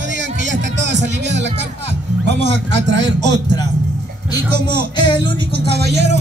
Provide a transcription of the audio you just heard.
No digan que ya está toda aliviada la carpa, vamos a traer otra. Y como es el único caballero.